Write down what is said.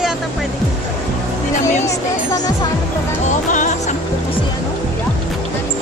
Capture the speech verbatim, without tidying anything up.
Yata pwede dito. Tingnan mo yung stairs. Basta nasa ano pa lang. Oo, masampu mo si ano.